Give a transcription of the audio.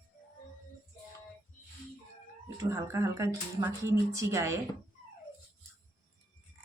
একটু হালকা হালকা ঘি মাখিয়ে নিচ্ছি গায়ে।